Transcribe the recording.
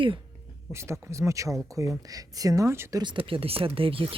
Ось так з мочалкою. Ціна 459.